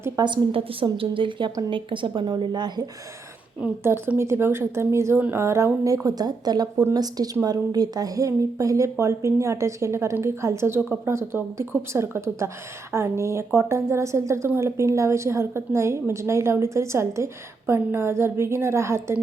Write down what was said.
ती 5 मिनटात समजून जाईल की आपण नेक कसा बनवलेला आहे. तर तुम्ही इथे बघू शकता, मी जो राऊंड नेक होता त्याला पूर्ण स्टिच मारून घेत आहे. मी पहिले बॉल पिनने अटॅच केलं, कारण की खालचा जो कपडा होता तो अगदी खूप सरकत होता. आणि कॉटन जर असेल तर तुम्हाला पिन लावायची हरकत नाही, म्हणजे नाही लावली तरी चालते, पण जर बिगिनर आहात त्यांनी.